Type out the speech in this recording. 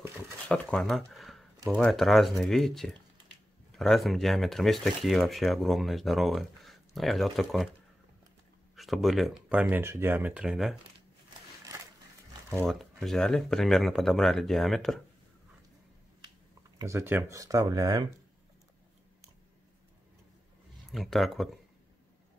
Усадку она бывает разной, видите? Разным диаметром. Есть такие вообще огромные, здоровые. Но я взял такой, что были поменьше диаметры, да? Вот, взяли, примерно подобрали диаметр. Затем вставляем. Вот так вот.